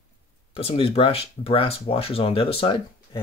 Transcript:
Put some of these brass washers on the other side.